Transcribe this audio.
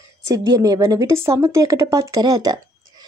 සිද්ධිය මේ වන විට සමතයකට පත් කර ඇත.